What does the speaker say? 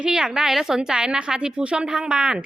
ที่อยากได้และสนใจนะคะ ที่ผู้ชมทางบ้าน